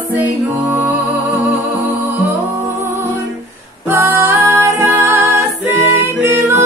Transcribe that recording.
Senhor, para sempre.